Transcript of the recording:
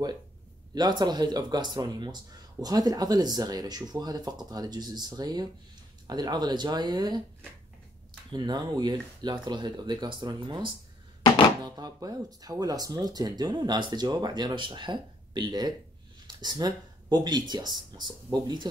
Lateral head of gastrocnemius. وهذه العضلة الصغيرة، شوفوا هذا فقط، هذا الجزء الصغير، هذه العضلة جاية من هنا ويا lateral head of the gastrocnemius، هنا طابة وتتحول إلى small tendon ونازلة جوا، بعدين اشرحها بال leg. اسمها popliteus muscle، popliteus.